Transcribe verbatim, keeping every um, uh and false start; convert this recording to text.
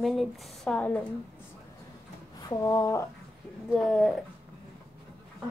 Minute's silence for the.